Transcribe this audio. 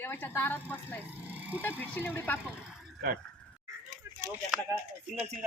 देवाच्या दारात बसलाय, कुठं भेटशील एवढे पाप? तो घेतला का सिंगल सिंगल.